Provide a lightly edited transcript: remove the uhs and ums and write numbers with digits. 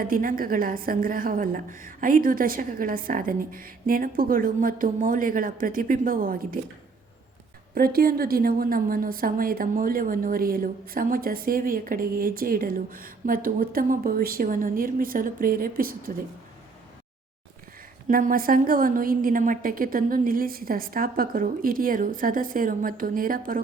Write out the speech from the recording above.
ದಿನಾಂಕಗಳ ಸಂಗ್ರಹವಲ್ಲ, 5 ದಶಕಗಳ ಸಾಧನೆ, ನೆನಪುಗಳು ಮತ್ತು ಮೌಲ್ಯಗಳ ಪ್ರತಿಬಿಂಬವಾಗಿದೆ. ಪ್ರತಿಯೊಂದು ದಿನವೂ ನಮ್ಮನ್ನು ಸಮಯದ ಮೌಲ್ಯವನ್ನು ಅರಿಯಲು, ಸಮಾಜ ಸೇವೆಯ ಕಡೆಗೆ ಹೆಜ್ಜೆ ಇಡಲು ಮತ್ತು ಉತ್ತಮ ಭವಿಷ್ಯವನ್ನು ನಿರ್ಮಿಸಲು ಪ್ರೇರೇಪಿಸುತ್ತದೆ. ನಮ್ಮ ಸಂಘವನ್ನು ಇಂದಿನ ಮಟ್ಟಕ್ಕೆ ತಂದು ನಿಲ್ಲಿಸಿದ ಸ್ಥಾಪಕರು, ಹಿರಿಯರು, ಸದಸ್ಯರು ಮತ್ತು ನೇರ.